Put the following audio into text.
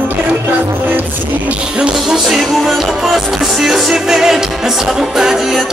Tá doendo sim. Eu não consigo, eu não posso, preciso te ver. Essa vontade é.